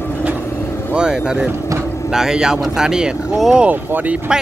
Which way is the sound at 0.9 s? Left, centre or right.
Centre.